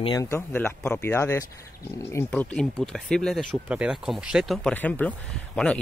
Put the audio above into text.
De las propiedades imputrescibles de sus propiedades como seto, por ejemplo. Bueno,